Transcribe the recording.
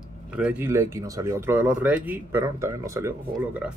Regieleki, nos salió otro de los Regi, pero también nos salió holographic.